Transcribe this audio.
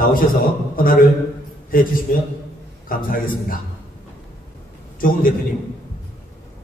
나오셔서 헌화를 해주시면 감사하겠습니다. 조금 대표님.